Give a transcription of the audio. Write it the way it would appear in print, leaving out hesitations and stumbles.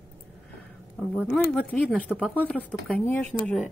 Вот. Ну и вот видно, что по возрасту, конечно же,